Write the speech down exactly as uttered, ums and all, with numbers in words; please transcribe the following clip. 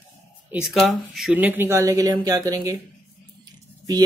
इसका शून्यक निकालने के लिए हम क्या करेंगे, पी।